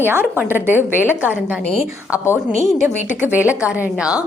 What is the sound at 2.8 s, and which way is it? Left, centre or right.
A woman's voice, right.